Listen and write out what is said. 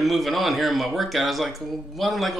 Moving on here in my workout, I was like, well, why don't I go